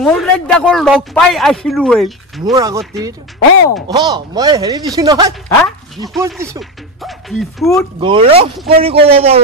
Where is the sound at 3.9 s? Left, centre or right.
Centre.